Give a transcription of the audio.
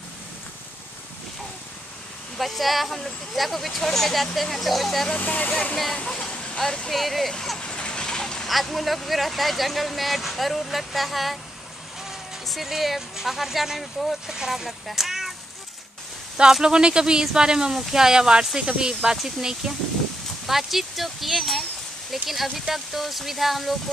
बच्चा हम लोग बच्चा को भी छोड़ के जाते हैं तो बच्चा रोता है घर में, और फिर आदमी लोग भी रहता है जंगल में, डर उर लगता है, इसीलिए बाहर जाने में बहुत ख़राब लगता है। तो आप लोगों ने कभी इस बारे में मुखिया या वार्ड से कभी बातचीत नहीं किया? बातचीत तो किए हैं, लेकिन अभी तक तो सुविधा हम लोग को।